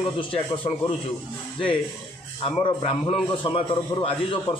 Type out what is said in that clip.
ଦୃଷ୍ଟି ଆକର୍ଷଣ କରୁଛୁ ଯେ ଆମର ବ୍ରାହ୍ମଣଙ୍କ ସମାଜ ତରଫରୁ ଆଜି ଯେଉଁ।